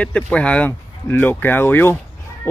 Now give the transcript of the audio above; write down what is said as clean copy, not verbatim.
Pues hagan lo que hago yo.